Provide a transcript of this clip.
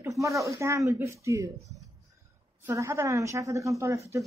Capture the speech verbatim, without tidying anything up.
في مرة قلت هعمل بيه فطير، صراحة أنا مش عارفه ده كان طالع فطير.